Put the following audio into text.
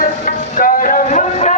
करम।